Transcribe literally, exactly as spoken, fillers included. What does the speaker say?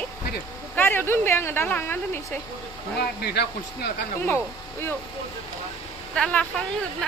गारियाव दोनबाय आङो, दा लांनानै दोनहैसै। नङा, नै दा खनसे गाननांगौ। दंबावो बैयाव, दा लाखांजोबना।